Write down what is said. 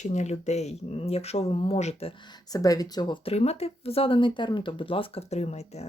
Людей. Якщо ви можете себе від цього втримати в заданий термін, то, будь ласка, втримайте.